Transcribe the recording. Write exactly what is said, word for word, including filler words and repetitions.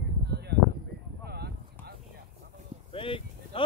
Fake.